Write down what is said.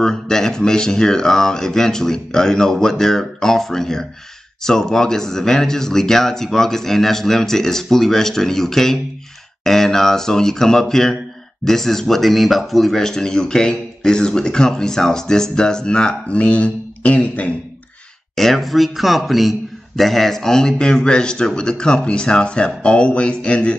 That information here eventually, you know what they're offering here. So Vaultex's advantages, legality. Vaultex International Limited is fully registered in the UK. And so when you come up here, this is what they mean by fully registered in the UK. This is with the Companies House. This does not mean anything. Every company that has only been registered with the Companies House have always ended